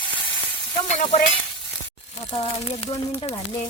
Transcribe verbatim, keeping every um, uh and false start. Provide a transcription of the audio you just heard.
शंभू नको रे. आता एक दोन मिनिटं झाले.